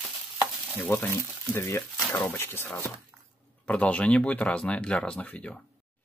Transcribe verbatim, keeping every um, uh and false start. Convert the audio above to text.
И вот они, две коробочки сразу. Продолжение будет разное для разных видео.